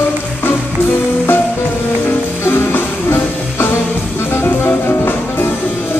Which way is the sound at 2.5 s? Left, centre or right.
Left.